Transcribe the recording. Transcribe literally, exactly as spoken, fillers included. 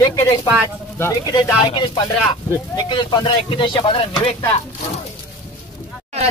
एक्केचाळीस पाच, एक्केचाळीस दहा, एक्केचाळीस पंधरा, एक्केचाळीस पंधरा, एक्केचाळीसशे पंधरा निवेकता.